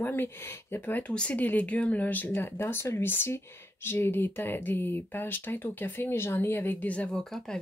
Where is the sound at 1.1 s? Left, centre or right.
Centre.